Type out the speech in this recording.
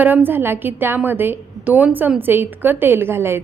गरम झाला की त्यामध्ये 2 चमचे इतकं तेल घालायचं.